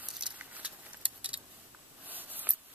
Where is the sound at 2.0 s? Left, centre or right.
Right.